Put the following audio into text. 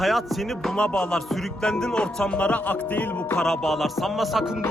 Hayat seni buna bağlar. Sürüklendin ortamlara, ak değil bu kara bağlar. Sanma sakın.